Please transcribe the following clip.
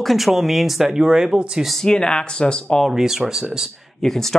Control means that you are able to see and access all resources. You can start